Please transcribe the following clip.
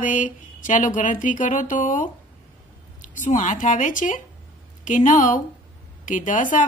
ચાલો ગણતરી કરો તો શું 8 આવે છે કે 9 કે 10 આવે?